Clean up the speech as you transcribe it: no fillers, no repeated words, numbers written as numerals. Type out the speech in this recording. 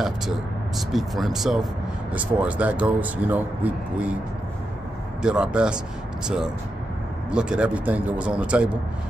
Have to speak for himself as far as that goes. You know, we did our best to look at everything that was on the table.